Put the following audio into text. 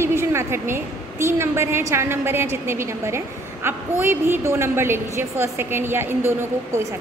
Division method में 3 number हैं, 4 number हैं, जितने भी नंबर हैं, आप कोई भी 2 नंबर ले लीजिए, फर्स्ट सेकंड या इन दोनों को कोई सा।